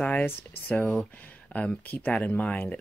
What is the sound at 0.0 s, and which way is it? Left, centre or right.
Speech, left.